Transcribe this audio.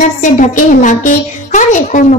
से ढके इलाके हर एक को।